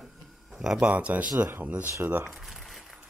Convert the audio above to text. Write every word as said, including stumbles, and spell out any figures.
来吧，展示我们的吃的。